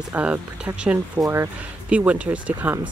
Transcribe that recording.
of protection for the winters to come.